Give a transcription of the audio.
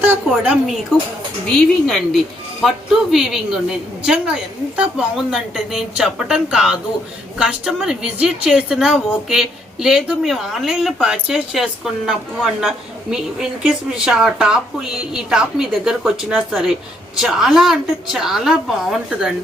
కూడా మీకు వీవింగ్ అండి, పట్టు వీవింగ్. నిజంగా ఎంత బాగుందంటే నేను చెప్పటం కాదు. కస్టమర్ విజిట్ చేసినా ఓకే, లేదు మేము ఆన్లైన్లో పర్చేస్ చేసుకున్నాము అన్న me in case me top ఈ టాప్ మీ దగ్గరకు వచ్చినా సరే చాలా అంటే చాలా బాగుంటుందండి.